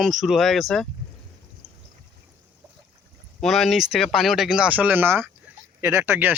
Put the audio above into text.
শুরু হয়ে গেছে, মনে হয় নিচ থেকে পানি ওঠে, কিন্তু আসলে না, এটা একটা গ্যাস।